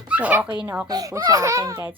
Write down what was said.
So, okay na okay po sa akin kahit